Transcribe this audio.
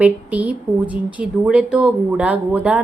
పెట్టి పూజించి దూడెతో గూడ.